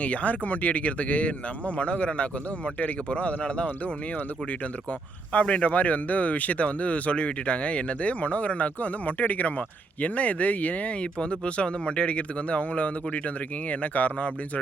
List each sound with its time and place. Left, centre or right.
0.0 s speech: left